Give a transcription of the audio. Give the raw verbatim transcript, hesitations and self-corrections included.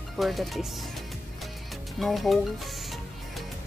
Where that is no holes.